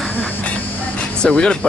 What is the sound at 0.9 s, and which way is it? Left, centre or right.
Speech, centre.